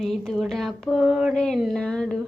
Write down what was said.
నిదురపోడెన్నడు.